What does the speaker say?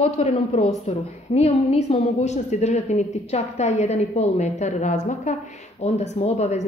Otvorenom prostoru nismo u mogućnosti držati niti čak taj 1,5 metar razmaka, onda smo obavezni.